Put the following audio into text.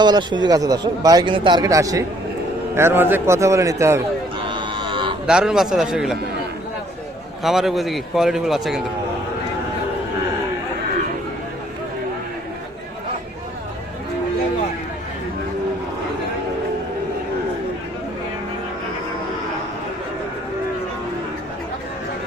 বলার সুযোগ আছে দর্শক। ভাই কিন্তু টার্গেট 80, এর মাঝে কথা বলে নিতে হবে। দারুণ বাচ্চা দর্শক, এগুলা খামারে বুঝি কি কোয়ালিটিফুল বাচ্চা কিন্তু।